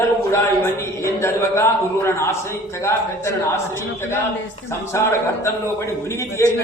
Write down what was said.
కూడా ఇవన్నీ ఏం చదవగా, గురువులను ఆశ్రయించగా, పెద్దలను ఆశ్రయించగా, సంసార గర్తంలో పడి మునిగి.